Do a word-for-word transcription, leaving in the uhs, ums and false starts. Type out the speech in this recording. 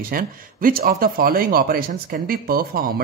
Which of the following operations can be performed?